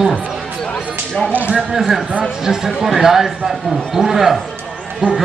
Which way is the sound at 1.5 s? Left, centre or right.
Centre.